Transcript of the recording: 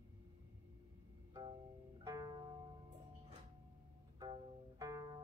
(no speech)